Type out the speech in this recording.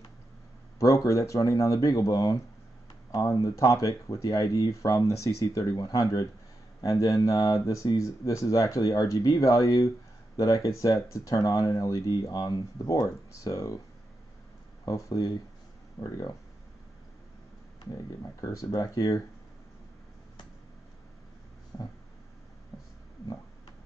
broker that's running on the BeagleBone on the topic with the ID from the CC3100. And then this is actually RGB value that I could set to turn on an LED on the board. So hopefully, where to go? Let me get my cursor back here. Oh, no.